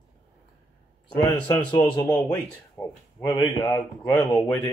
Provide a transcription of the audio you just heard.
Grind the same soil is a low weight. Well, where we go, grind a low weight.